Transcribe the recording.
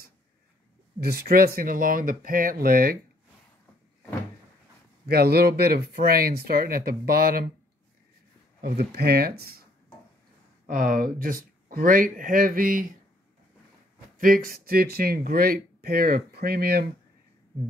Distressing along the pant leg. Got a little bit of fraying starting at the bottom of the pants. Just great heavy, thick stitching, great pair of premium